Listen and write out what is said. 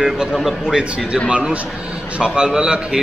কথা আমরা পড়েছি যে মানুষ সকালবেলা খেয়ে।